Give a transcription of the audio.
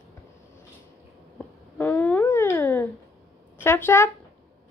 แซ่บแซ่บ